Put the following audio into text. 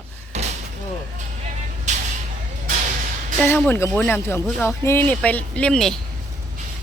แต่ทางบนกับบูน้ำท่วมเพิ่งเอานี่นี่ไปริมนี่